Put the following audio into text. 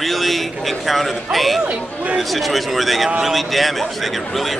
Really encounter the pain in a situation where they get really damaged, they get really